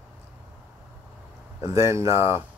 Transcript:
And then